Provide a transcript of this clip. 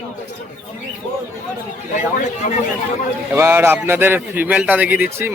এবার আপনাদের ফিমেলটা দেখিয়ে দিচ্ছি।